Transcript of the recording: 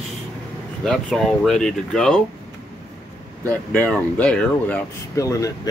So that's all ready to go. That down there without spilling it